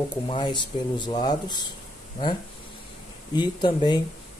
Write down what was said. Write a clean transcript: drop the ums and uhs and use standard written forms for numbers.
Pouco mais pelos lados, né? E também